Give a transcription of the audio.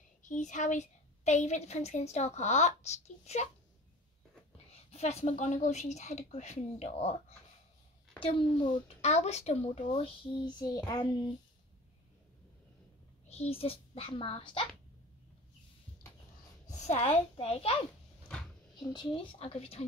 He's Harry's favourite Defense Against Dark Arts teacher. Professor McGonagall, she's head of Gryffindor. Albus Dumbledore, he's just the headmaster. So there you go. You can choose. I'll give you 20.